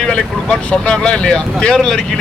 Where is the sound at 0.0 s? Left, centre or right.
Centre.